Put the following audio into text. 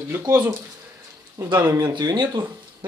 Глюкозу. В данный момент ее нету.